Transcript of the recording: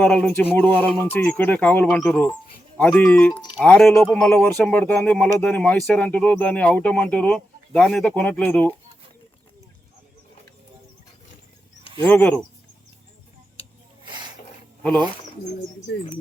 వారాల నుంచి 3 వారాల నుంచి ఇక్కడే కావాలి అంటారు. అది ఆరే లోపు మళ్ళీ వర్షం పడుతుంది, మళ్ళీ దాన్ని మాయిశ్చర్ అంటారు, దాన్ని అవటం అంటారు, దాన్ని అయితే కొనట్లేదు. ఏవో గారు హలో.